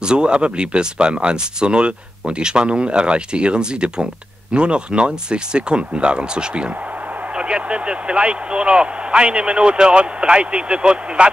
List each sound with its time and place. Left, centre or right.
0.0 s speech: right